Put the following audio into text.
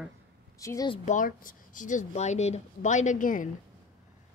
She just barked. She just bited. Bite again.